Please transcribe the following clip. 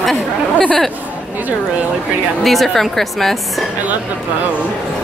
These are really pretty. These are from Christmas. I love the bow.